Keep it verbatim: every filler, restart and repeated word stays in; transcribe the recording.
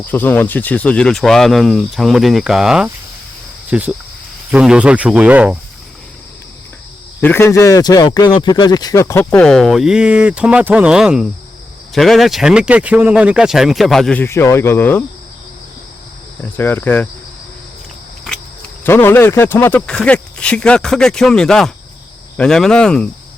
옥수수는 원체 질소질을 좋아하는 작물이니까 질소 좀 요소를 주고요. 이렇게 이제 제 어깨 높이까지 키가 컸고, 이 토마토는 제가 그냥 재밌게 키우는 거니까 재밌게 봐주십시오. 이거는 제가 이렇게, 저는 원래 이렇게 토마토 크게, 키가 크게 키웁니다. 왜냐면은